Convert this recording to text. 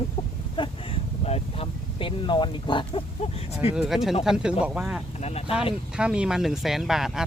ทำเต็นท์นอนดีกว่า เออก็ฉันถึงบอกว่า อันนั้นน่ะ ถ้ามีมา100,000 บาทอะ